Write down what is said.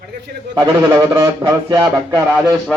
పగడిశిలగోత్రోద్భవస్య బక్క రాజేశ్వర.